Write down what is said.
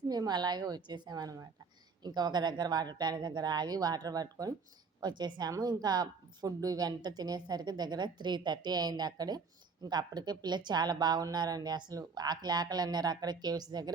మేము అలాగే వచ్చేసామన్నమాట. ఇంకా ఒక దగ్గర వాటర్ ప్లాంట్ దగ్గర ఆగి వాటర్ పట్టుకొని వచ్చేసాము. ఇంకా ఫుడ్ ఇవంతా తినేసరికి దగ్గర 3:30 అయింది అక్కడే. ఇంకా అప్పటికే పిల్లలు చాలా బాగున్నారండి. అసలు ఆకలి ఆకలి అన్నారు అక్కడే కేవ్స్ దగ్గర.